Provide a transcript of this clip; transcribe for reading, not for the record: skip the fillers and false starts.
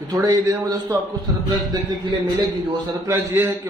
थोड़े ही दिनों में दोस्तों आपको सरप्राइज देखने के लिए मिलेगी। वो सरप्राइज ये है कि।